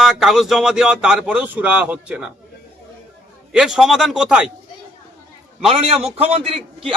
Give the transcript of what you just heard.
কাগজ জমা দেওয়া, তারপরেও সুরাহা হচ্ছে না। এর সমাধান কোথায়? মাননীয় মুখ্যমন্ত্রী কি?